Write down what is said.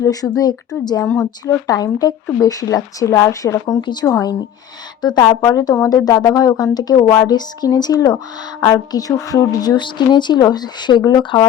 শুধু একটু জ্যাম হচ্ছিলো, টাইমটা একটু বেশি লাগছিলো, আর সেরকম কিছু হয়নি। তো তারপরে তোমাদের দাদাভাই ওখান থেকে ওআরএস কিনেছিল আর কিছু ফ্রুট জুস কিনেছিল, সেগুলো খাওয়ার।